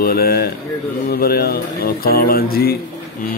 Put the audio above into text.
അതുപോലെ എന്താ പറയുക, കാളാഞ്ചി.